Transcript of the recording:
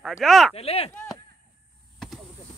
आजा। चले।